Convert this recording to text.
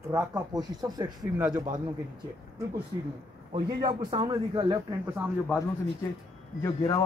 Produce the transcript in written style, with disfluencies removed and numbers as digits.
राकापोशी सबसे एक्सट्रीम जो बादलों के नीचे बिल्कुल सीध में। और ये जो आपको सामने दिख रहा है लेफ्ट हैंड पर सामने जो बादलों से नीचे जो गिरा हुआ।